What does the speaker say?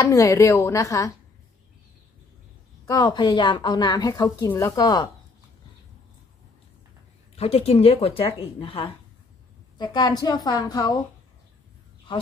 เหนื่อยเร็วนะคะ ก็พยายามเอาน้ำให้เขากินแล้วก็ เขาจะกินเยอะกว่าแจ็คอีกนะคะ แต่การเชื่อฟังเขา